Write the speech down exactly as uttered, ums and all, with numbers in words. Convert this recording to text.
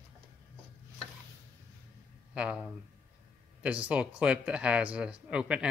Um, there's this little clip that has an open